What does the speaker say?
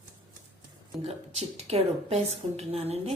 ఇంకా చిటికెడు ఉప్పు వేసుకుంటున్నానండి.